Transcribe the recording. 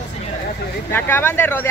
Me acaban de rodear.